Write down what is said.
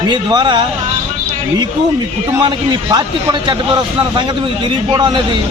మీ ద్వారా మీకు, మీ కుటుంబానికి, మీ పార్టీ కూడా చెడ్డ పేరు వస్తున్న సంగతి మీకు తెలియకపోవడం అనేది.